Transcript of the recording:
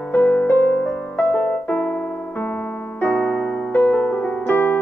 (no speech)